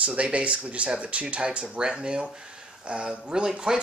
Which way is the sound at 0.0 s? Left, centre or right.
Right.